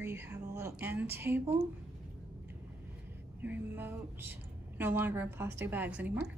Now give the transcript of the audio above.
Here you have a little end table. The remote, no longer in plastic bags anymore.